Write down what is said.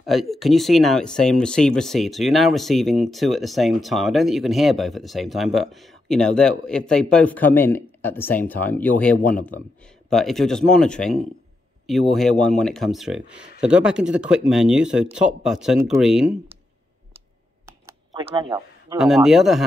Can you see now it's saying receive, receive? So you're now receiving two at the same time. I don't think you can hear both at the same time, but you know, if they both come in at the same time, you'll hear one of them. But if you're just monitoring, you will hear one when it comes through. So go back into the quick menu. So top button, green. Quick menu. And then the other